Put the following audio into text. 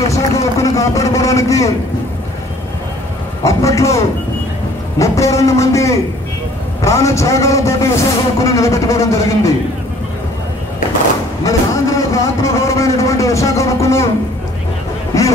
విశాఖ ఉక్కును కాపాడుకోవడానికి అప్పట్లో 32 మంది ప్రాణ త్యాగాలతో విశాఖ ఉక్కును నిలబెట్టుకోవడం జరిగింది. మరి ఆంధ్రులకు ఆత్మగౌరవమైనటువంటి విశాఖ ఉక్కును ఈ